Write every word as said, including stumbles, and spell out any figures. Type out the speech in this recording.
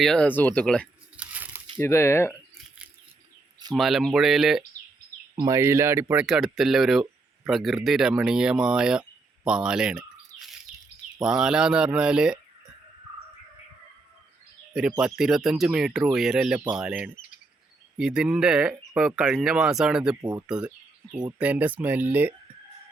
പ്രിയ സുഹൃത്തുക്കളെ, ഇത് മലമ്പുഴയിലെ മയിലാടിപ്പുഴയ്ക്ക് അടുത്തുള്ള ഒരു പ്രകൃതി രമണീയമായ പാലയാണ്. പാലാന്ന് പറഞ്ഞാൽ ഒരു പത്തിരുപത്തഞ്ച് മീറ്റർ ഉയരമുള്ള പാലയാണ്. ഇതിന്റെ ഇപ്പോൾ കഴിഞ്ഞ മാസമാണ് ഇത് പൂത്തത്. പൂത്തതിന്റെ സ്മെല്ല്.